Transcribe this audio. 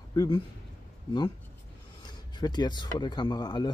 Üben. Ne? Ich werde jetzt vor der Kamera alle.